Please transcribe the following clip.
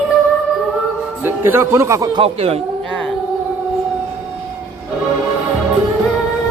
네, 계좌 번호 가올게요. 예.